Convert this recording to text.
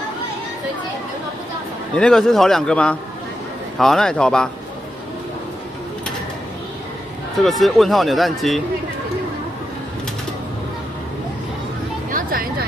你那个是投两个吗？好，那你投吧。这个是问号扭蛋机。你要转一转。